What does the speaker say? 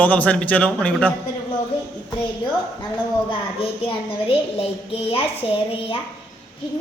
Vlog അവസാനിപ്പിച്ചാലോ മണിക്കുട്ടാ? ഇന്നത്തെ vlog ഇത്രയേ ഉള്ളൂ. നമ്മളെ വ്ലോഗ് ആദ്യമായിട്ട് കാണുന്നവർ ലൈക്ക് ചെയ്യുക, ഷെയർ ചെയ്യുക. പിന്നെ.